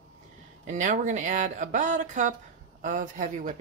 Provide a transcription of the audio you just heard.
And now we're going to add about a cup of heavy whipping.